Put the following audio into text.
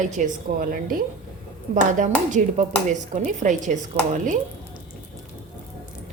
చేసుకోవాలండి. బాదాము జీడిపప్పు వేసుకొని ఫ్రై చేసుకోవాలి.